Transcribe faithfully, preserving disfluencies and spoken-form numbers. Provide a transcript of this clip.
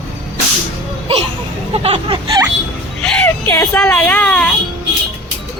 कैसा लगा?